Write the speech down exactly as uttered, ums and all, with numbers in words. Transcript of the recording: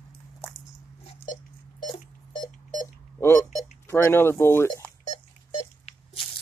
Oh, probably another bullet.